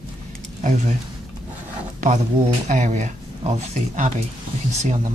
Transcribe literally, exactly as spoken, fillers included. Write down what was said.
Over by the wall area of the abbey, we can see on the